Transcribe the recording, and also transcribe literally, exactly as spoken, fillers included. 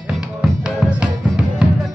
Encontrarás en mi tierra.